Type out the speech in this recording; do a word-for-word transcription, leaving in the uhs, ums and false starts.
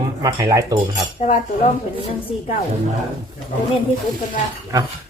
มักไฮไลท์ตูมครับ แต่ว่าตัวรองเป็นหนึ่งสี่เก้าตัวเน้นที่สุดเป็นว่า เอา